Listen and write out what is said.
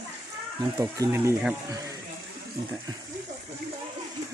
น้ำตกกินรีครับ นี่ครับ